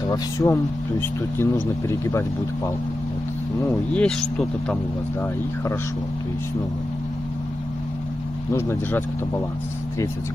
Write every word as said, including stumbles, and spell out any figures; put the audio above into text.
Во всем, то есть тут не нужно перегибать будет палку. Вот, ну, есть что-то там у вас, да, и хорошо. То есть, ну, нужно держать какой-то баланс. третьего.